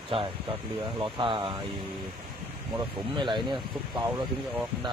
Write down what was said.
ใช่จอดเรือรอท่าไอ้ มรสุมอะไรเนี่ยซุบเตาแล้วถึงจะออกได้